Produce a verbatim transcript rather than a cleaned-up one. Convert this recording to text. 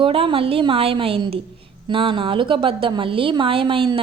కూడా మళ్ళీ మాయమైంది. నా నాలుక బద్ద మళ్ళీ మాయమైంది.